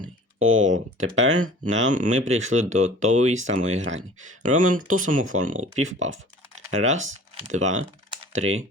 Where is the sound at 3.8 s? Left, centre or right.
Right.